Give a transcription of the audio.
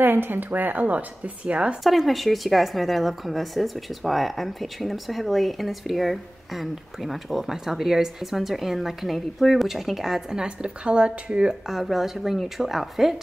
I intend to wear a lot this year. Starting with my shoes, you guys know that I love Converses, which is why I'm featuring them so heavily in this video and pretty much all of my style videos. These ones are in like a navy blue, which I think adds a nice bit of color to a relatively neutral outfit.